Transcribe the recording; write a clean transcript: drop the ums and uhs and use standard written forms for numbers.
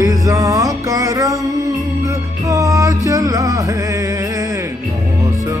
खिज़ां का रंग आ चला है, मौसम।